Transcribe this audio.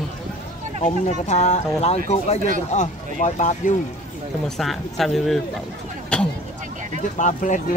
អ៊ំនេះគាត់ថាឡើងគោកហើយយកទាំងអស់កុំឲ្យបាបយូរ ទៅមកសាសាវា ទៀតបាបផ្លែត។